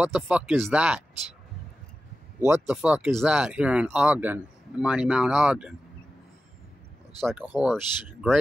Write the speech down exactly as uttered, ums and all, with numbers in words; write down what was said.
What the fuck is that? What the fuck is that here in Ogden, the mighty Mount Ogden? Looks like a horse. Gray.